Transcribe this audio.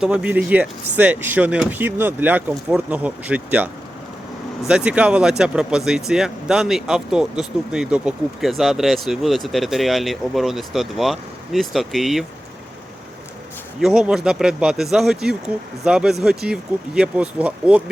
Автомобілі є все, що необхідно для комфортного життя. Зацікавила ця пропозиція. Даний авто доступний до покупки за адресою вулиця Територіальної оборони 102, місто Київ. Його можна придбати за готівку, за безготівку, є послуга обміну.